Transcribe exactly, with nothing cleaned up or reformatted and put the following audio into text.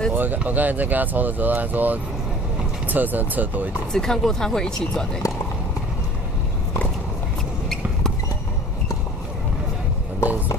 我我刚才在跟他抽的时候，他说侧身侧多一点。只看过他会一起转的。反正。